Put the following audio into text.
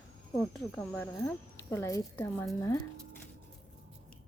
போட்டிருக்கேன் பாருங்கள். இப்போ லைட்டாக மண்ணை.